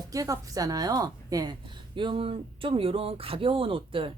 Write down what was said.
어깨가 아프잖아요. 예, 좀 요런 가벼운 옷들.